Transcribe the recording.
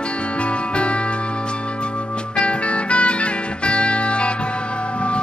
(no speech)